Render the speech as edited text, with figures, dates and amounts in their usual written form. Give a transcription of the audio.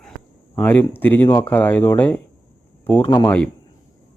ആരും തിരിഞ്ഞു നോക്കാതായതോടെ പൂർണ്ണമായും.